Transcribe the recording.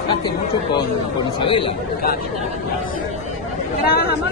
Trabajaste mucho con Isabela. Trabajamos.